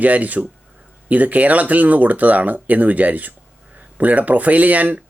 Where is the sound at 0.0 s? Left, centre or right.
Right.